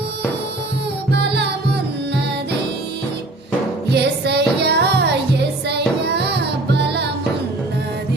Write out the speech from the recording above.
బలమున్నది. యేసయ్యా, యేసయ్యా బలమున్నది.